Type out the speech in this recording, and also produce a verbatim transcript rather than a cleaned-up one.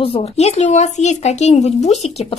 узор. Если у вас есть какие-нибудь бусики,